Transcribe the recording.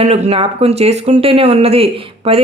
నన్ను జ్ఞాపకం చేసుకుంటూనే ఉన్నది. పదే.